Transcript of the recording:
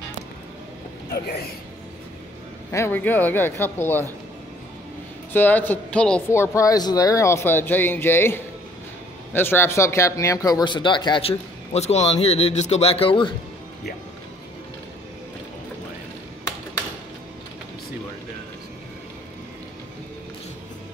Okay. There we go. I got a couple of... So that's a total of 4 prizes there off J&J. This wraps up Captain Namco versus Duckcatcher. What's going on here? Did it just go back over? Yeah. Let's see what it does.